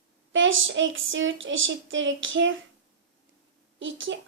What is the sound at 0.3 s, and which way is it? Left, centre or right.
Speech, right.